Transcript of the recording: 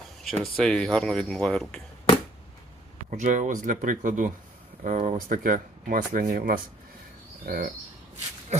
Через це і гарно відмиває руки. Отже, ось для прикладу, ось таке масляні у нас.